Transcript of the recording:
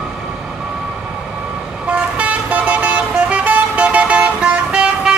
(no speech)